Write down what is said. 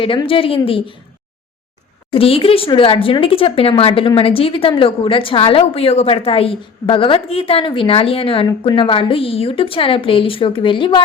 చేయడం జరిగింది. శ్రీకృష్ణుడు అర్జునుడికి చెప్పిన మాటలు మన జీవితంలో కూడా చాలా ఉపయోగపడతాయి. భగవద్గీతను వినాలి అని అనుకున్న వాళ్ళు ఈ యూట్యూబ్ ఛానల్ ప్లేలిస్ట్లోకి వెళ్ళి.